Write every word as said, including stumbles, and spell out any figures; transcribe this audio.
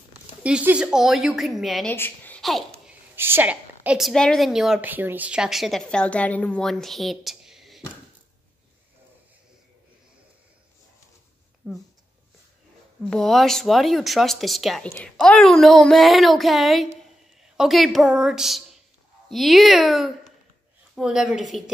This is all you can manage? Hey, shut up. It's better than your puny structure that fell down in one hit. Boss, why do you trust this guy? I don't know, man, okay? Okay, birds. You will never defeat this.